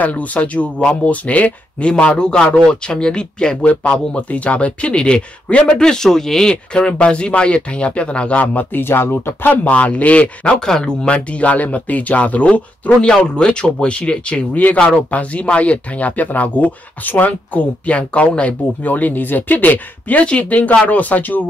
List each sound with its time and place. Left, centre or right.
0.0 s speech: left
2.0 s speech: left
3.6 s speech: left
5.8 s a man's voice: centre
6.9 s speech: left
8.7 s speech: left
9.5 s speech: left
10.4 s a man's voice: centre
11.1 s speech: left
13.4 s speech: left
14.5 s speech: left